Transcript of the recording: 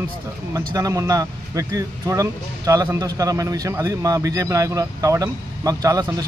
మంచితనం ఉన్న వ్యక్తి చూడడం చాలా సంతోషకరమైన విషయం. అది మా బీజేపీ నాయకుడు కావడం మాకు చాలా సంతోషం.